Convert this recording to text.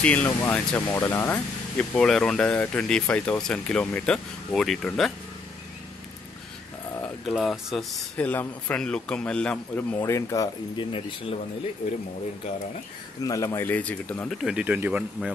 വാങ്ങിച്ച മോഡലാണ്. ഇപ്പോൾ അറൗണ്ട് 25,000 കിലോമീറ്റർ ഓടിയിട്ടുണ്ട്. ഗ്ലാസസ് എല്ലാം ഫ്രണ്ട് ലുക്കും എല്ലാം ഒരു മോഡേൺ കാർ, ഇന്ത്യൻ എഡിഷനിൽ വന്നതിൽ ഒരു മോഡേൺ കാറാണ്. നല്ല മൈലേജ് കിട്ടുന്നുണ്ട്. 2021.